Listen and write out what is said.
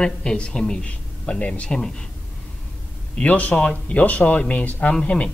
Es Hamish. My name is Hamish. Yo soy means I'm Hamish.